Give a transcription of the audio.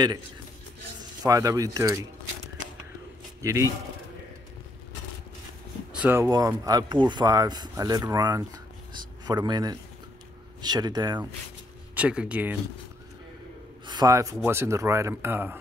It 5W30. You need. So I pour 5. I let it run for a minute. Shut it down. Check again. 5 wasn't the right.